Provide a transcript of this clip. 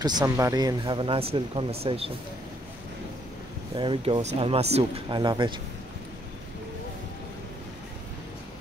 To somebody and have a nice little conversation. There it goes, Alma Souq. I love it.